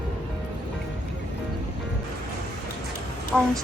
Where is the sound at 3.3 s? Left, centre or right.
Centre.